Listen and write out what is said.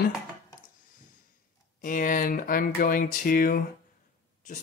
And I'm going to just